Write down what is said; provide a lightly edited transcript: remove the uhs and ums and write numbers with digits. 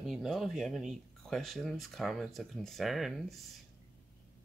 Me know if you have any questions, comments, or concerns.